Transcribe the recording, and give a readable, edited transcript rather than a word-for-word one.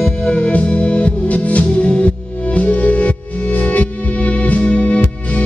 (no speech)